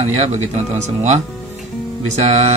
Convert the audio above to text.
Ya bagi teman-teman semua bisa.